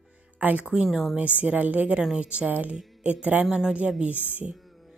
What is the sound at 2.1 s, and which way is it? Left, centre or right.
Speech, right.